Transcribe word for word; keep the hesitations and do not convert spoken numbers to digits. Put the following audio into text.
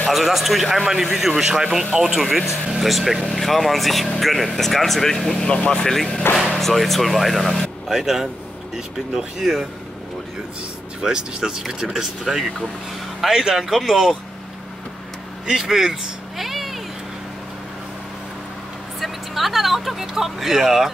Also das tue ich einmal in die Videobeschreibung. Autovit. Respekt. Kann man sich gönnen. Das Ganze werde ich unten nochmal verlinken. So, jetzt holen wir Aydan ab. Aydan, ich bin noch hier. Oh, die, die, die weiß nicht, dass ich mit dem S drei gekommen bin. Aydan, komm doch. Ich bin's. Hey. Ist ja mit dem anderen Auto gekommen hier. Ja.